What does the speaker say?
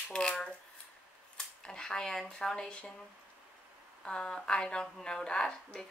For a high-end foundation. I don't know that.